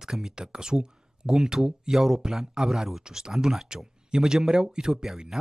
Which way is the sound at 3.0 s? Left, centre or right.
Centre.